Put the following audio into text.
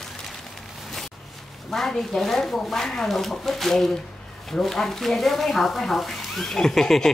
Má đi chợ lớn buôn bán luộc hột vịt về luộc ăn chia đứa mấy hộp mấy hộp.